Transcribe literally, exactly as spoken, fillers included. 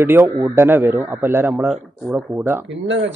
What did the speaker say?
Video ഉടനെ വരും. അപ്പോൾ എല്ലാവരും നമ്മളെ കൂടെ കൂടുക.